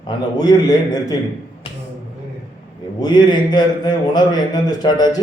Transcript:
அந்த உயிர்லேயே நிறுத்திடணும். உயிர் எங்கே இருந்து, உணர்வு எங்கேருந்து ஸ்டார்ட் ஆச்சு?